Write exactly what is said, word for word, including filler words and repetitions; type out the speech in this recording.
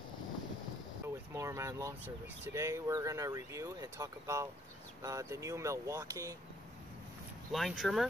With Mowerman Lawn Service. Today we're going to review and talk about uh, the new Milwaukee line trimmer.